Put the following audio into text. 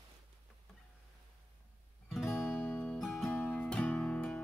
(no speech)